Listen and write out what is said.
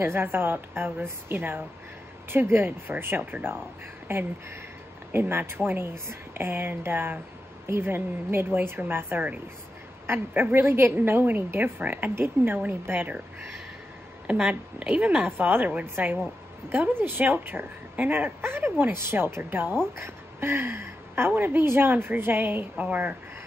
Because I thought I was, you know, too good for a shelter dog. And in my 20s and even midway through my 30s. I really didn't know any different. I didn't know any better. And even my father would say, well, go to the shelter. And I don't want a shelter dog. I want a Bichon Frise or